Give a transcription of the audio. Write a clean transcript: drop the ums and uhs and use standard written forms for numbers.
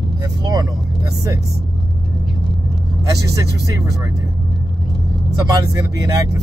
And Flournoy. That's 6. That's your 6 receivers right there. Somebody's going to be inactive.